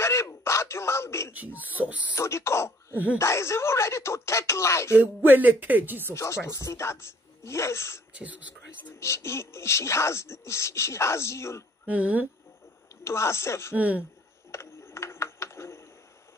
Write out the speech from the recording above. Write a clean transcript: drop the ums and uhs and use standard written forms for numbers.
Very bad human being. Jesus. To the core. That is even ready to take life. Eweleke, Jesus Christ. just To see that, yes. Jesus Christ. She has you to herself.